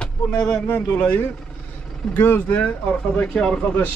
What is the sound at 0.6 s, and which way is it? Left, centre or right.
Speech, left.